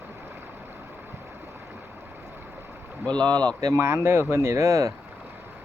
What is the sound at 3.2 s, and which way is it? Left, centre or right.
Speech, right.